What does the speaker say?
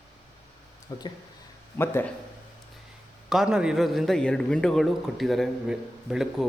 Okay, ಮತ್ತು corner ಇರೋದ್ರಿಂದ ಎರಡು ವಿಂಡೋಗಳು ಕೊಟ್ಟಿದ್ದಾರೆ ಬೆಳಕು.